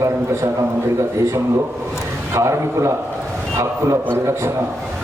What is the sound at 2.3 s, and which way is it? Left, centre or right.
Speech, right.